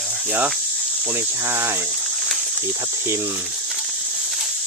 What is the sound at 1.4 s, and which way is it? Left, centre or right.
Speech, right.